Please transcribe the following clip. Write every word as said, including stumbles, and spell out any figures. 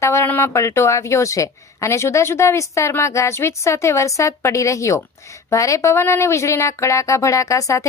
વાતાવરણમાં પલટો આવ્યો છે અને જુદા જુદા વિસ્તારમાં ગાજવીજ સાથે વરસાદ પડી રહ્યો. ભારે પવન અને વીજળીના કડાકા ભડાકા સાથે.